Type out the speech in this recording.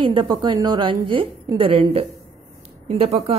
இந்த பக்கம் இன்னொரு 5, இந்த 2, இந்த பக்கம்.